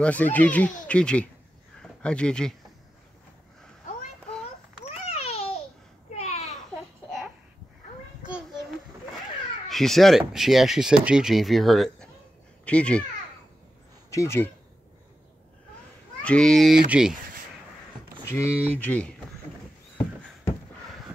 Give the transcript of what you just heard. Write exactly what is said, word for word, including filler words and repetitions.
You want to say Gigi? Gigi. Hi, Gigi. She said it. She actually said Gigi, if you heard it. Gigi. Gigi. Gigi. Gigi.